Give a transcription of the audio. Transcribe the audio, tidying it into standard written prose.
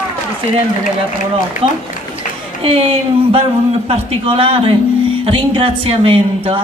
Presidente della Proloco, e un particolare ringraziamento.